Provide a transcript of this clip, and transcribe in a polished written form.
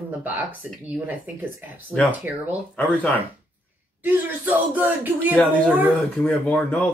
From the box that you and I think is absolutely terrible. Every time. These are so good. Can we have more? These are good. Can we have more? No.